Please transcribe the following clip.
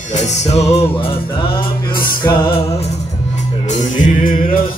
Wesoła ta wioska, ludzi.